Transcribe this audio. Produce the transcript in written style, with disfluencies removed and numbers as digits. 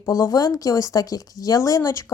Половинки, ось так як ялиночка.